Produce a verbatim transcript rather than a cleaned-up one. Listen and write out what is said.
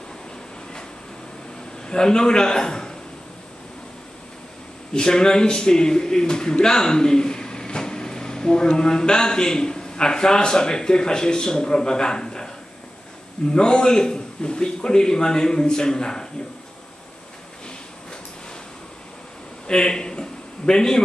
E allora i seminaristi più grandi furono mandati a casa perché facessero propaganda. Noi più piccoli rimanemmo in seminario. E venivano.